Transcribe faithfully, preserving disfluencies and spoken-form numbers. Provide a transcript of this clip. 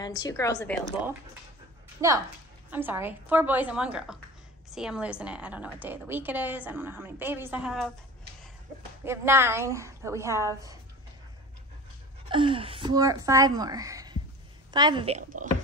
And two girls available. No, I'm sorry, four boys and one girl. See, I'm losing it. I don't know what day of the week it is. I don't know how many babies I have. We have nine, but we have uh, four, five more. Five available.